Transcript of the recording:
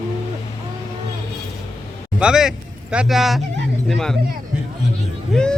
ബാബേ ടാറ്റാ. നീ മാറ്.